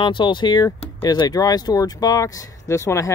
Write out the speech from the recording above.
Consoles here. It is a dry storage box. This one I